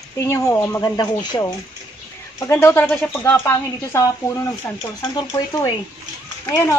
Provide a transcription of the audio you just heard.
Tingnan ho, maganda ho siya oh. Maganda ho talaga siya paggapangin dito sa puno ng santol. Santol po ito eh. Ayan oh.